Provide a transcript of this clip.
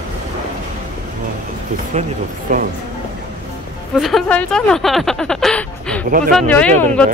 와, 부산이다, 부산. 부산 살잖아. 부산 여행 온.